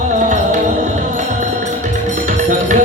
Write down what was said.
संग.